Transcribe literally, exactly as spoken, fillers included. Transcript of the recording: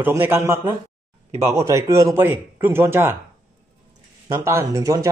ผสมในการหมักนะพี่บ่าวก็ใส่เกลือลงไปครึ่งช้อนชา น้ำตาลหนึ่งช้อนชา